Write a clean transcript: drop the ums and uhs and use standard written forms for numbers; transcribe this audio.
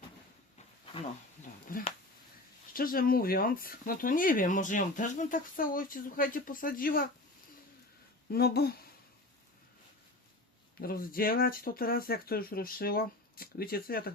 No, dobra. Szczerze mówiąc, no to nie wiem, może ją też bym tak w całości, słuchajcie, posadziła. No bo rozdzielać to teraz, jak to już ruszyło. Wiecie co, ja tak